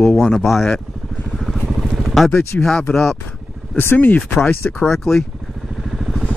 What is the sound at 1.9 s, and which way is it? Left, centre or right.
Vehicle, centre.